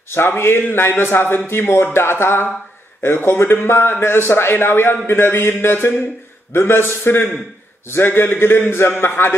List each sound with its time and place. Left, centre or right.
0.4 s a man's voice: left